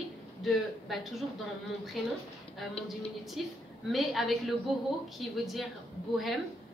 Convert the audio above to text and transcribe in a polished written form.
De, bah, toujours dans mon prénom, mon diminutif, mais avec le boho qui veut dire bohème.